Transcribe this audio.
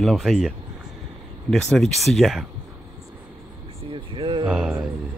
La mxeyya. Nni ixsen ad yegg ssiyaḥa.